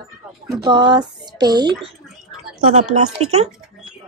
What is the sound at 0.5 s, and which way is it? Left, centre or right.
Speech, centre.